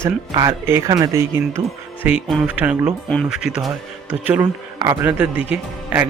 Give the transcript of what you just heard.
আর এখানেতেই কিন্তু সেই অনুষ্ঠানগুলো অনুষ্ঠিত হয়। তো চলুন আপনাদের দিকে এক।